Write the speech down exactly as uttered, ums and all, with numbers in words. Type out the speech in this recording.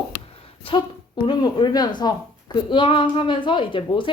첫 울음을 울면서 그 으앙 하면서 이제 모세.